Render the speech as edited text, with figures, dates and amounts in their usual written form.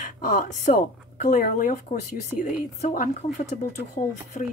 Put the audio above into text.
So clearly, of course, you see it's so uncomfortable to hold three